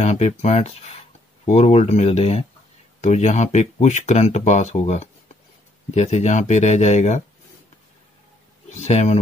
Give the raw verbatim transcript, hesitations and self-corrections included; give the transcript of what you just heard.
यहाँ पे point four volt मिल रहे हैं, तो यहाँ पे कुछ करंट पास होगा, जैसे यहाँ पे रह जाएगा सेवन।